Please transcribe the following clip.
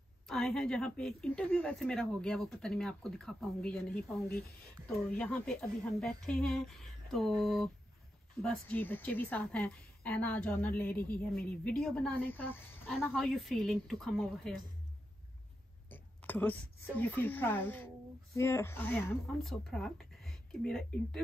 आए हैं जहाँ पे इंटरव्यू वैसे मेरा हो गया, वो पता नहीं मैं आपको दिखा पाऊंगी या नहीं पाऊंगी। तो यहाँ पे अभी हम बैठे हैं, तो बस जी बच्चे भी साथ हैं। एना आज ऑनर ले रही है मेरी वीडियो बनाने का। एना, how you feeling to come over here? Good. You feel proud? Yeah. I am. I'm so proud कि मेरा इंटरव्यू।